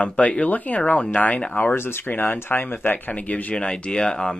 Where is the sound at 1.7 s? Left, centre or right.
Left.